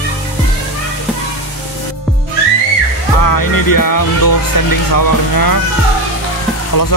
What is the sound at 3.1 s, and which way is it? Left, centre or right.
Music, left.